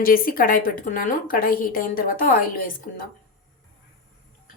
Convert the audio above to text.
చేసి కడాయి పెట్టుకున్నాను. కడాయి హీట్ అయిన తర్వాత ఆయిల్ వేసుకుందాం.